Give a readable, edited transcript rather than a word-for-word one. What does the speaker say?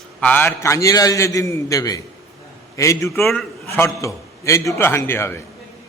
আর কাঞ্জিলাল যেদিন দেবে, এই দুটোর শর্ত, এই দুটো হান্ডি হবে।